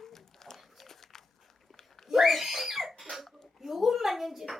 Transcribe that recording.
요것만 연지.